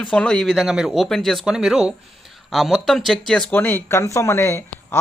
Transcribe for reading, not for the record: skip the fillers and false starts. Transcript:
ఫోన్లో ఈ విధంగా మీరు ఓపెన్ చేసుకొని మీరు ఆ మొత్తం చెక్ చేసుకొని కన్ఫర్మ్ అనే.